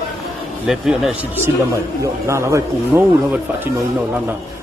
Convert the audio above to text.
Le pei ona e silasila mai, ia o lena lava e punou lava i le faatinoina o lana.